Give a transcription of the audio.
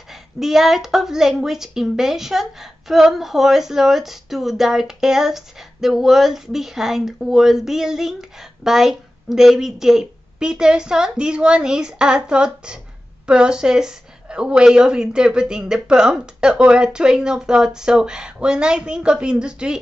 The Art of Language Invention, From Horselords to Dark Elves, The Worlds Behind World Building by David J. Peterson. This one is a thought process way of interpreting the prompt or a train of thought. So when I think of industry,